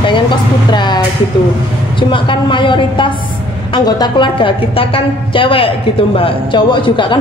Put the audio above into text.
Pengen Kosputra gitu. Cuma kan mayoritas anggota keluarga kita kan cewek gitu Mbak. Cowok juga kan